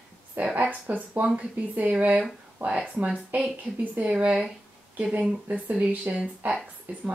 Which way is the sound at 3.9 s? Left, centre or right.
Right.